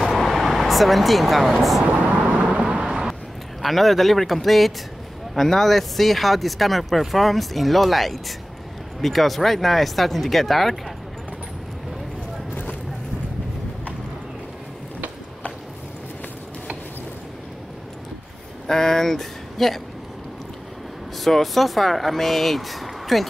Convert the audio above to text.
17 pounds. Another delivery complete. And now let's see how this camera performs in low light, because right now it's starting to get dark. And yeah, so far I made 20